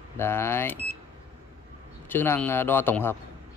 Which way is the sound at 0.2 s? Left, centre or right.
Centre.